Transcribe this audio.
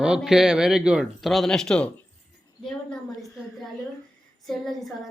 Okay, very good. తర్వాత next. దేవుడి నామానికి స్తోత్రాలు. సెల్లో చూసే.